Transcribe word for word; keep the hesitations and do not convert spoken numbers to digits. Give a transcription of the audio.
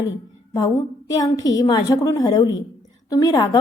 भाऊ, ती अंगठी माझ्याकडून हरवली. तुम्ही रागावू.